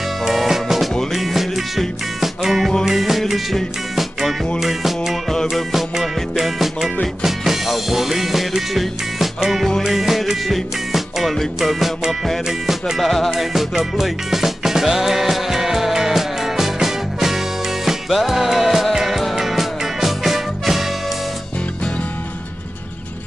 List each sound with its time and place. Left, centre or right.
0.2 s music: centre